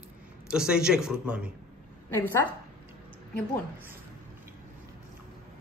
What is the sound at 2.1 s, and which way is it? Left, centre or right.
Speech, centre.